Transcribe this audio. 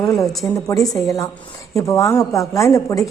வச்சு இந்த பொடி செய்யலாம். இப்போ வாங்க பார்க்கலாம் இந்த பொடிக்கு.